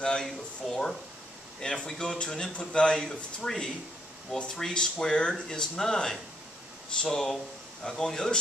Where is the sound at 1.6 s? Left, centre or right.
Centre.